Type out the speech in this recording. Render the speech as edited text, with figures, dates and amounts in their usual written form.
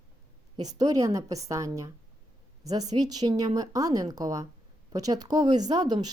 Історія написання. За свідченнями Анненкова, початковий задум.